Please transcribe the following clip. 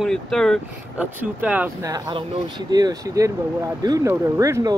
23rd of 2000. Now, I don't know if she did or she didn't, but what I do know, the original